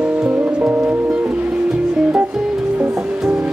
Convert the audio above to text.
(no speech)